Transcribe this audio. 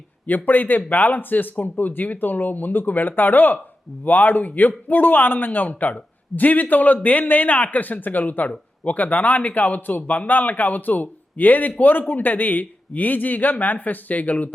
ఎప్పుడైతే బ్యాలెన్స్ చేసుకుంటూ జీవితంలో ముందుకు వెళతాడో వాడు ఎప్పుడూ ఆనందంగా ఉంటాడు. జీవితంలో దేన్నైనా ఆకర్షించగలుగుతాడు. ఒక ధనాన్ని కావచ్చు, బంధాలను కావచ్చు, ఏది కోరుకుంటే అది ఈజీగా మేనిఫెస్ట్ చేయగలుగుతాడు.